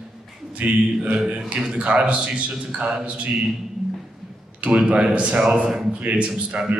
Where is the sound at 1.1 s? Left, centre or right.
Centre.